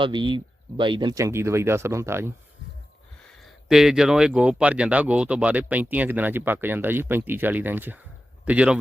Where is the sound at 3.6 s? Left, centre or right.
Centre.